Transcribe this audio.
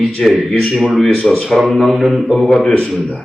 이제 예수님을 위해서 사람 낚는 어부가 되었습니다.